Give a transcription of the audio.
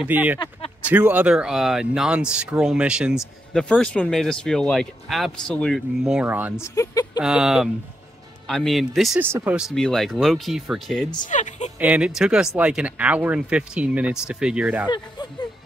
The two other non-scroll missions. The first one made us feel like absolute morons. I mean, this is supposed to be like low-key for kids, and it took us like an hour and 15 minutes to figure it out.